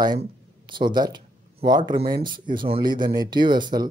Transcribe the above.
Time so that what remains is only the native vessel.